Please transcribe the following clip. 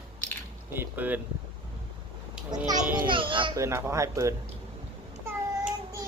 นี่ปืน นี่อ่ะปืนนะพ่อให้ปืน